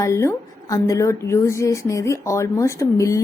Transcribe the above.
వాళ్ళు అందులో యూజ్ చేసినది ఆల్మోస్ట్.